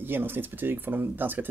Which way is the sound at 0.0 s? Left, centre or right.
Right.